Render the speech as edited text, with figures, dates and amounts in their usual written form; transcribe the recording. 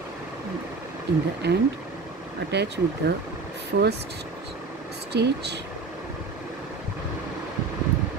In the end, attach with the first stitch.